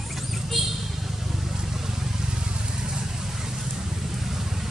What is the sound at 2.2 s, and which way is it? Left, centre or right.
Vehicle, right.